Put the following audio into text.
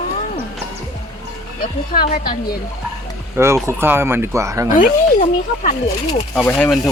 เดี๋ยวคลุกข้าวให้ตอนเย็น เออคลุกข้าวให้มันดีกว่าถ้างั้น เฮ้ย เรามีข้าวผัดเหลืออยู่ เอาไปให้มัน